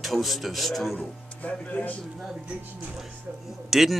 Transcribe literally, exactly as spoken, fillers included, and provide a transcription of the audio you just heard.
Toaster strudel. Didn't.